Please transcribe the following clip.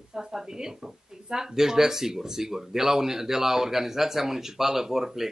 S-a stabilit exact. Deci, sigur, sigur. De la organizația municipală vor pleca.